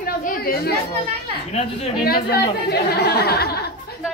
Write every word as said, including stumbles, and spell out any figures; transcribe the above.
भिनाजु चाहिँ डेन्जर।